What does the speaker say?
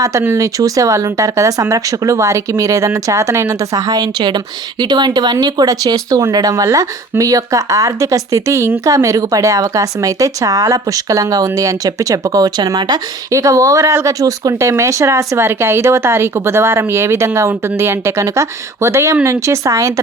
అతన్ని చూసే వాళ్ళు ఉంటారు కదా సంరక్షకులు, వారికి మీరు ఏదన్నా చేతనైనంత సహాయం చేయడం, ఇటువంటివన్నీ కూడా చేస్తూ ఉండడం వల్ల మీ యొక్క ఆర్థిక స్థితి ఇంకా మెరుగుపడే అవకాశం అయితే చాలా పుష్కలంగా ఉంది అని చెప్పి చెప్పుకోవచ్చు అనమాట. ఇక ఓవరాల్గా చూసుకుంటే మేషరాశి వారికి 5వ తారీఖు బుధవారం ఏ విధంగా ఉంటుంది అంటే కనుక ఉదయం నుంచి సాయంత్రం.